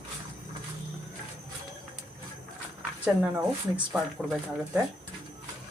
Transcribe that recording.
ಚೆನ್ನಾಗಿ ನಾವು ಮಿಕ್ಸ್ ಮಾಡಿಕೊಡ್ಬೇಕಾಗತ್ತೆ.